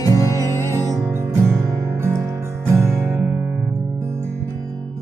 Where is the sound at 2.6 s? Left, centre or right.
Right.